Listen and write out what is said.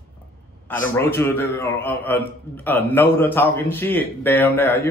I done wrote you a note of talking shit damn now. You